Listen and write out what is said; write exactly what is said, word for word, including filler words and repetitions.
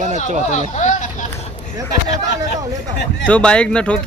તો બાઈક ન ઠોક.